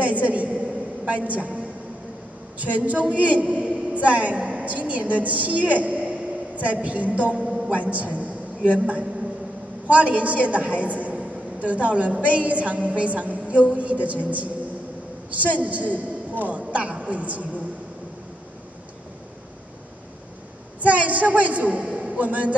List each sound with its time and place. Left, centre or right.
0.0 s a sound: right
1.0 s a man's voice: right
2.6 s a man's voice: right
20.8 s a man's voice: right